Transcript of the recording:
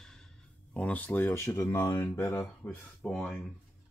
Honestly, I should have known better with buying